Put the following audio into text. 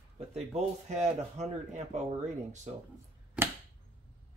But they both had 100 amp hour rating, so.